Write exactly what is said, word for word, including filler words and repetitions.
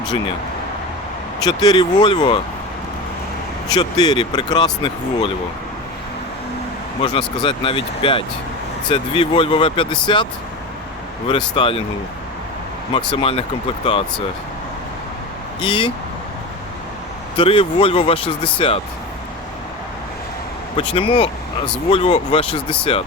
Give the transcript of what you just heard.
Чотири Volvo, чотири прекрасних Volvo. Можна сказати, навіть п'ять. Це дві Volvo V п'ятдесят в рестайлінгу в максимальних комплектаціях. І три Volvo V шістдесят. Почнемо з Volvo V шістдесят.